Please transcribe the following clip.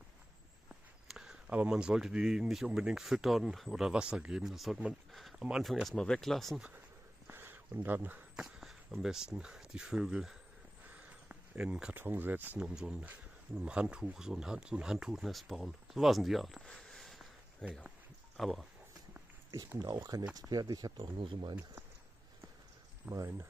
Aber man sollte die nicht unbedingt füttern oder Wasser geben. Das sollte man am Anfang erstmal weglassen und dann am besten die Vögel in einen Karton setzen und so ein Handtuch, so ein Handtuchnest bauen. So war es in die Art. Naja, aber ich bin da auch kein Experte. Ich habe da auch nur so mein